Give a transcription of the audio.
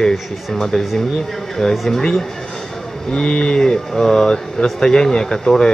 Вращающуюся модель Земли и расстояние, которое